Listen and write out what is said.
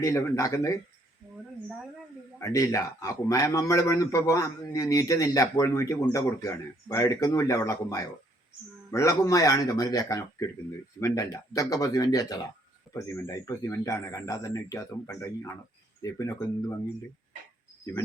ഉണ്ടാക്കുന്നത് കണ്ടില്ല. ആ കുമ്മായം നമ്മൾ ഇവിടുന്ന് ഇപ്പോൾ നീറ്റുന്നില്ല. അപ്പോൾ നീറ്റ് കൊണ്ട കൊടുക്കുകയാണ്. ഇപ്പൊ എടുക്കുന്നുമില്ല വെള്ളക്കുമ്മായോ. വെള്ളക്കുമ്മായാണ് ചുമര് തേക്കാനൊക്കെ എടുക്കുന്നത്, സിമെന്റ് അല്ല. ഇതൊക്കെ ഇപ്പോൾ സിമെന്റ് വെച്ചതാ. ഇപ്പോൾ സിമെന്റാണ്. കണ്ടാൽ തന്നെ വ്യത്യാസം കണ്ടു ആണ്. തേപ്പിനൊക്കെ എന്ത് ഭംഗിയുണ്ട്. സിമെന്റ്.